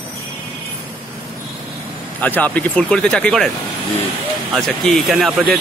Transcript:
আচ্ছা, আপনি কি ফুলকলিতে চাকরি করেন? আচ্ছা, কি এখানে আপনাদের